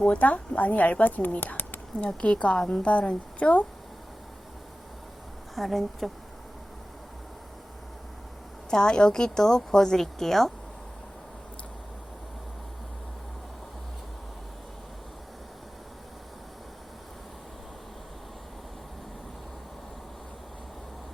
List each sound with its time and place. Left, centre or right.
0.3 s speech: left
2.0 s a woman's voice: left
5.5 s speech: centre
8.7 s a woman's voice: left